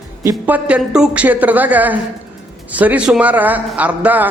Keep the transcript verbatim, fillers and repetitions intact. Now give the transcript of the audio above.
ಇಪ್ಪತ್ತೆಂಟು ಕ್ಷೇತ್ರದಾಗ ಸರಿಸುಮಾರ ಅರ್ಧ.